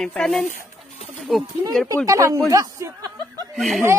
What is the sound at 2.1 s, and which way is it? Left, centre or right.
Speech, right.